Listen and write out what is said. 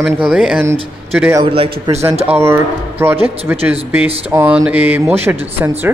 Ghalley, and today I would like to present our project, which is based on a motion sensor.